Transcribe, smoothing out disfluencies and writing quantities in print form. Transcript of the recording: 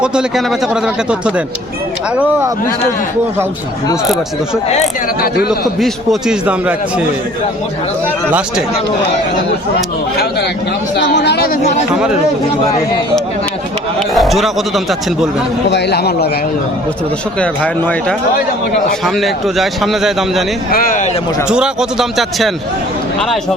কত হলে কেনা বেচা করা যাবে একটা তথ্য দেন। আরো 20-25 চাউছি। বুঝতে পারছি দর্শক, 2 লক্ষ 20-25 দাম রাখছে লাস্টে। খামারের উপযোগী বারে। জোড়া কত দাম চাচ্ছেন বলবেন? আমার লগায়। বুঝতে পারছি দর্শক, ভাইয়ের নয় এটা। সামনে একটু যায়, সামনে যায় দাম জানি। জোড়া কত দাম চাচ্ছেন?